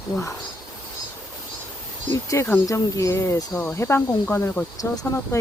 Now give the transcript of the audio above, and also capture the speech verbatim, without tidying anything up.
와, 일제강점기에서 해방공간을 거쳐 산업화에.